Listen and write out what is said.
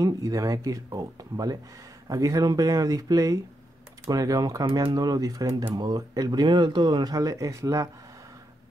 In y DMX out, ¿vale? Aquí sale un pequeño display con el que vamos cambiando los diferentes modos. El primero del todo que nos sale es la